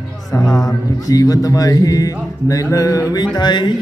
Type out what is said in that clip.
សាងជីវិតថ្មីនៅលើវិថី។